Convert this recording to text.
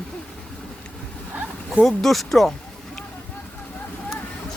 খুব দুষ্ট।